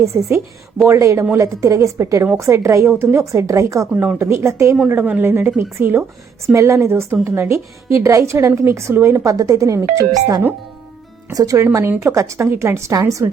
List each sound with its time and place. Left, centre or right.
0.0 s a woman's voice: right
3.9 s a woman's voice: right
4.2 s a woman's voice: right
4.9 s a woman's voice: centre; by 9.3 s right
9.3 s a woman's voice: right